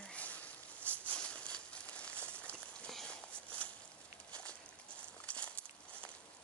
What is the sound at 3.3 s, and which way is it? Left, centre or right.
Walk, left.